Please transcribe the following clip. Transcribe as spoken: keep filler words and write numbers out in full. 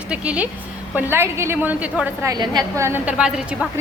केली, पण लाईट गेली म्हणून ते थोडंच राहिलं. आणि ह्यात पुन्हा नंतर बाजरीची भाकरी.